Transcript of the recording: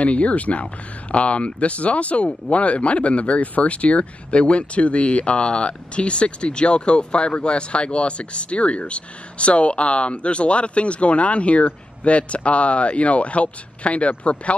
Many years now. This is also one of, it might have been the very first year they went to the T60 Gelcoat fiberglass high gloss exteriors. So there's a lot of things going on here that you know, helped kind of propel.